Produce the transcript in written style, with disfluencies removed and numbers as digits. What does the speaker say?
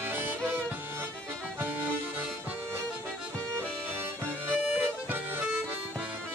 (no speech)